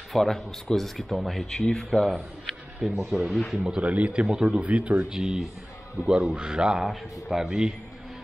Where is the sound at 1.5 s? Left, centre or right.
Centre.